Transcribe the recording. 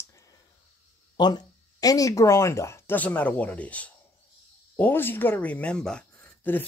On any grinder, doesn't matter what it is, all you've got to remember that if